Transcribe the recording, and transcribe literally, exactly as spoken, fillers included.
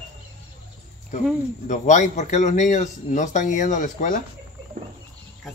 Don, don Juan, ¿y por qué los niños no están yendo a la escuela?